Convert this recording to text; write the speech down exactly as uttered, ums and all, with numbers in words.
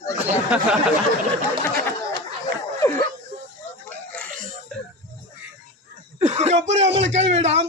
இதுக்கப்புறம் என் மேல கை வைடா.